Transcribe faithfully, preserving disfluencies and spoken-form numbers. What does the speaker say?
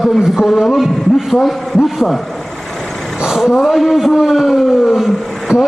Mesafemizi koruyalım. Lütfen, lütfen. Karagöz'üm.